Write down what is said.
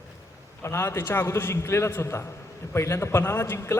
पन्हाळा त्याच्या अगोदर जिंकलेलाच होता. पहिल्यांदा पन्हाळा जिंकला.